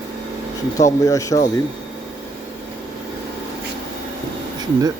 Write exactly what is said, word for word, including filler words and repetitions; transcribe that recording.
Şimdi tabloyu aşağı alayım. Şimdi.